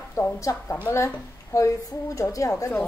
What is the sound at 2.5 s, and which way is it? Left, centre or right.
Speech, left.